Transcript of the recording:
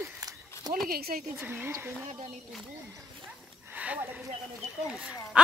Mo lagi excited si Min, sa nada ni tubod.